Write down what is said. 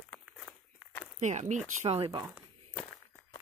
They got beach volleyball.